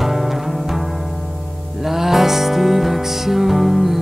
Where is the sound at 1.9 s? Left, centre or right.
Centre.